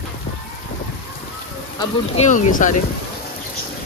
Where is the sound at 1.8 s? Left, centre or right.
Left.